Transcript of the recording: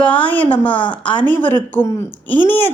நம்ம அனைவருக்கும் இனிய.